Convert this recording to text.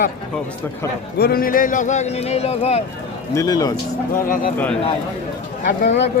অবস্থা খারাপ। গরু নিলেই লস হয়, নিলেই লস হয়। নিলে লস। 10,000 8-10 হাজার।